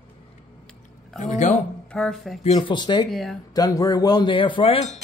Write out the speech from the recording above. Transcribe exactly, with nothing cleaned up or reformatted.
There we go. Perfect. Beautiful steak. Yeah. Done very well in the air fryer.